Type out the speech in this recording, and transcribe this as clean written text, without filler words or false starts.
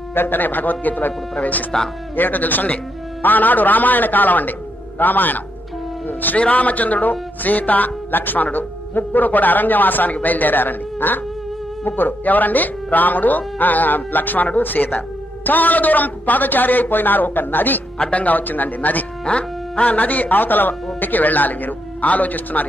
వెంటనే భగవద్గీతలో ఇప్పుడు ప్రవేశిస్తాను. ఏమిటో తెలుసుంది, ఆనాడు రామాయణ కాలం అండి. రామాయణం, శ్రీరామచంద్రుడు, సీత, లక్ష్మణుడు ముగ్గురు కూడా అరణ్యవాసానికి బయలుదేరారండి. ముగ్గురు ఎవరండి? రాముడు, లక్ష్మణుడు, సీత. చాలా దూరం పాదచారి అయిపోయినారు. ఒక నది అడ్డంగా వచ్చిందండి, నది. ఆ నది అవతల ఒడ్డుకి వెళ్ళాలి. మీరు ఆలోచిస్తున్నారు.